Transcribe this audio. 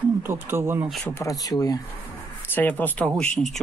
Ну, тобто воно все працює. Це я просто гучність.